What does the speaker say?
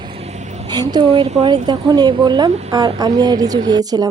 তো এরপরে দেখো নেমে পড়লাম, আর আমি আর রিজু গিয়েছিলাম।